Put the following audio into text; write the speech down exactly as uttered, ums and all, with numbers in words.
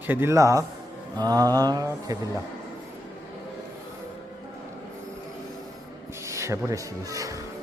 캐딜락. 아, 캐딜락. 쉐보레 시리즈.